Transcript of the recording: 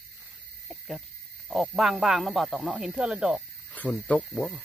เห็ดก็ออกบางๆ เนาะบ่าวตองเนาะ เห็นเทื่อละดอก ฝนตกบ่